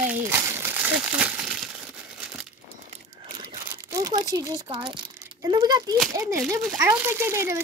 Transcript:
Wait. Look what you just got. And then we got these in there. I don't think they made a